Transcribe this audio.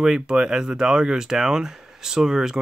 But as the dollar goes down, silver is going